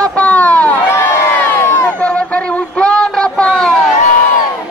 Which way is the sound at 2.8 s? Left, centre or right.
Centre.